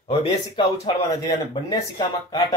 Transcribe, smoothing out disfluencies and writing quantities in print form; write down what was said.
હવે બે સિક્કા ઉછાળવાના છે અને બંને સિક્કામાં કાંટા.